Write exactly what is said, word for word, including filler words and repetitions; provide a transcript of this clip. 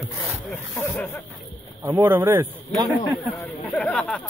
A moram res? Ja.